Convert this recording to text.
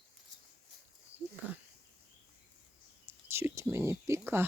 Піка. Чуть мені піка.